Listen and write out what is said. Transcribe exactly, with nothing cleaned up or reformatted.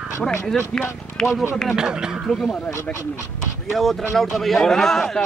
थोड़ा हेजिटेट किया, बॉल रोका, तेरा थ्रो क्यों मार रहा है, बैकअप नहीं। भैया वो रन आउट था भैया।